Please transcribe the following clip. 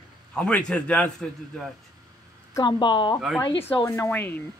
How many times dance to that? Gumball, why are you so annoying?